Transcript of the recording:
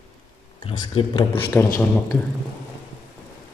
Краскілеп, бірақ бұрыштарын шығармапты.